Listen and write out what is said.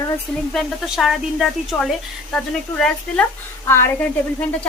Ceiling ফ্যানটা তো সারাদিন রাতই চলে, তার জন্য একটু রেস্ট দিলাম। আর এখানে টেবিল ফ্যানটা।